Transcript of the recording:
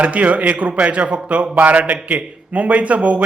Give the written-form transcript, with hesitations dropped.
भारतीय 1 रुपयाच्या फक्त 12%. मुंबईचं.